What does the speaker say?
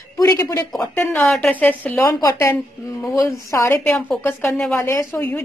पूरे के पूरे cotton dresses, lawn cotton, वो सारे पे हम फोकस करने वाले हैं। So you